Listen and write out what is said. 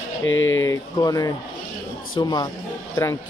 con suma tranquilidad.